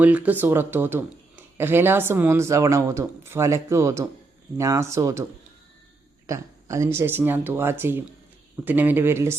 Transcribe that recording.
മുൽക്ക് സൂറത്ത് ഓതും, ഇഖ്ലാസ് 3 തവണ ഓതും, ഫലക്ക് ഓതും, നാസ് ഓതും കേട്ടോ. അതിനുശേഷം ഞാൻ ദുആ ചെയ്യും. മുത്തുനബിന്റെ പേരിൽ.